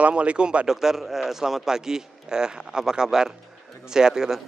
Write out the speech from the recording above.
Assalamualaikum Pak Dokter, selamat pagi. Apa kabar? Sehat gitu.